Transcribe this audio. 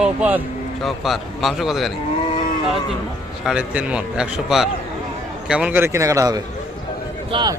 সব পার। মাংস কতখানি? 3.5 মন, 100 পার। কেমন করে কেনাকাটা হবে?